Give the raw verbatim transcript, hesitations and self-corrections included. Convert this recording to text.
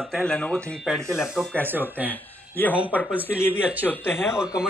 हैं Lenovo ThinkPad के laptop कैसे होते हैं। ये होम पर्पज के लिए भी अच्छे होते हैं और कमर्शियल।